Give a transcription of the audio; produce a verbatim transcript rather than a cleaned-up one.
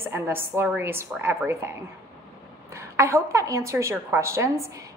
And the slurries for everything. I hope that answers your questions.